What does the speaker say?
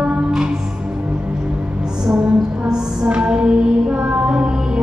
Sånt passar i varje.